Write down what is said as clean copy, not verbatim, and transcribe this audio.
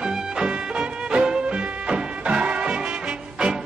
(no speech)